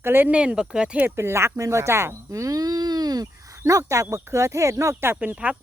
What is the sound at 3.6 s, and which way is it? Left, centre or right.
Speech, right.